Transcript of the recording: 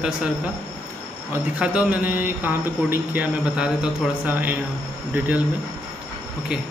Sir का, और दिखाता हूँ मैंने कहाँ पे कोडिंग किया, मैं बता देता हूँ थोड़ा सा डिटेल में। ओके।